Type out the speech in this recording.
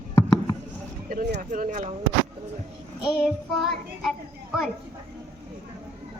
फिरून या, फिरून या, लावून या, फिरून या. A for apple.